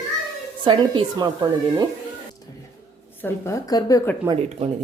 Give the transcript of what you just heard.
ಸಣ್ಣ ಪೀಸ್ ಮಾಡ್ಕೊಂಡಿದ್ದೀನಿ. ಸ್ವಲ್ಪ ಕರಿಬೇವು ಕಟ್ ಮಾಡಿ ಇಟ್ಕೊಂಡಿದ್ದೀನಿ.